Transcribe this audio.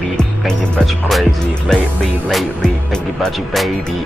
Thinking about you crazy. Lately, lately, thinking about you, baby.